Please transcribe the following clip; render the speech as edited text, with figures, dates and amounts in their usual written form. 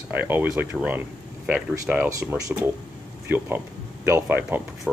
I always like to run factory style submersible fuel pump, Delphi pump.